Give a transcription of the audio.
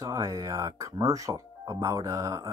Saw a commercial about a